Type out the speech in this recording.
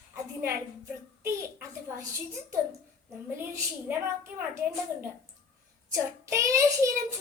അതിനാൽ വൃത്തി അഥവാ ശുചിത്വം നമ്മളൊരു ശീലമാക്കി മാറ്റേണ്ടതുണ്ട്. ചൊട്ടയിലെ ശീലം.